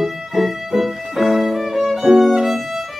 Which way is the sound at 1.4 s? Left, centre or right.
Centre.